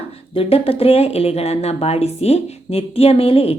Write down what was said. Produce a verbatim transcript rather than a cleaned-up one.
ದೊಡ್ಡಪತ್ರೆಯ ಎಲೆಗಳನ್ನು ಬಾಡಿಸಿ ನೆತ್ತಿಯ ಮೇಲೆ.